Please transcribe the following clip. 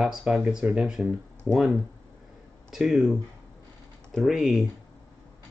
Top spot gets a redemption. 1, 2, 3.